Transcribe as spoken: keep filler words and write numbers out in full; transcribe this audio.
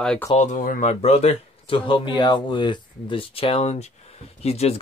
I called over my brother to help me out with this challenge. He's just